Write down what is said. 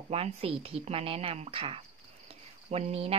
ว่านสี่ทิศมาแนะนำค่ะ วันนี้นะ